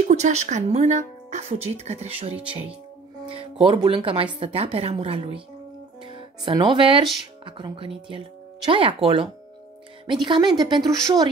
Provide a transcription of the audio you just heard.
Cu ceașca în mână a fugit către șoricei. Corbul încă mai stătea pe ramura lui. Să n-o verși, a croncănit el. Ce ai acolo? Medicamente pentru șori.